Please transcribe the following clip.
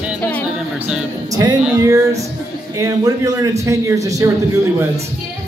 10 this November, so. 10 years. And what have you learned in 10 years to share with the newlyweds?